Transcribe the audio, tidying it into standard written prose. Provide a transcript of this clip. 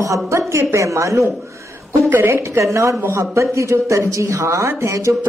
मोहब्बत के पैमानों को करेक्ट करना और मोहब्बत की जो तरजीहात हैं, जो।